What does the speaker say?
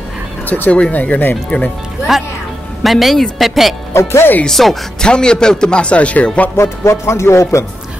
Say what your name. Your name. My name is Pepe. Okay, so tell me about the massage here. What time do you open?